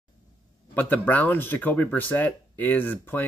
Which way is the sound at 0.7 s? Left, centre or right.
Left.